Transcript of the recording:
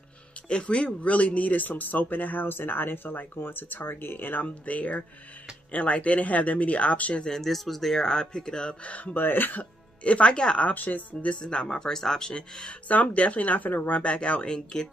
If we really needed some soap in the house and I didn't feel like going to Target and I'm there and like they didn't have that many options and this was there, I'd pick it up. But if I got options, this is not my first option. So I'm definitely not going to run back out and get